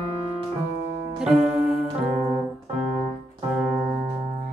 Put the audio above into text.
ري دو.